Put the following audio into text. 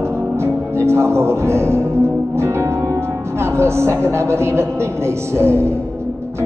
They talk all day. Not for a second I believe a thing they say.